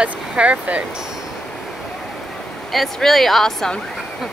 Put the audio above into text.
It's perfect. It's really awesome.